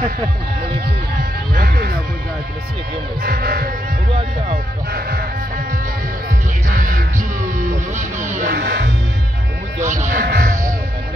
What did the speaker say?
Muleke. Olwaliro awo.